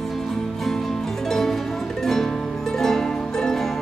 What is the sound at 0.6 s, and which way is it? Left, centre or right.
Music, centre.